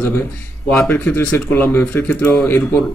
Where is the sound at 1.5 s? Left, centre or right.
Left.